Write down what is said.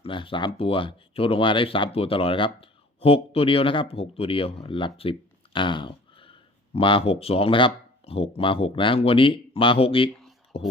นะสามตัวโชว์ลงมาได้สามตัวตลอดนะครับหกตัวเดียวนะครับหกตัวเดียวหลักสิบอ้าว มา62นะครับหกมาหกนะงวดนี้มาหกอีกโอ้โห